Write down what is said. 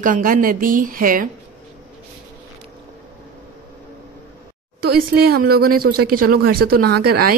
गंगा नदी है, तो इसलिए हम लोगों ने सोचा कि चलो घर से तो नहा कर आए।